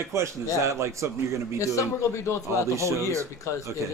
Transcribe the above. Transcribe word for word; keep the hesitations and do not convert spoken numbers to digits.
Yeah. Question, is that like something you're going to be doing? It's something we're going to be doing throughout the whole shows? year because Okay. it.